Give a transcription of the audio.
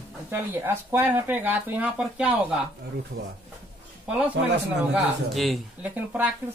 चलिए स्क्वायर हटेगा तो यहाँ पर क्या होगा? रूटवा प्लस माइनस होगा जी। लेकिन प्राकृतिक।